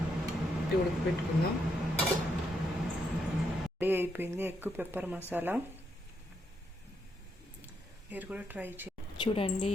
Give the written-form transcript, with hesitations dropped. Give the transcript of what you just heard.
ఉడకబెట్టుకుందాం. Ready అయిపోయింది egg pepper masala. మీరు కూడా ట్రై చూడండి.